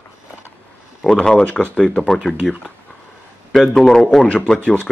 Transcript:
Вот галочка стоит напротив gift. 5 долларов он же платил.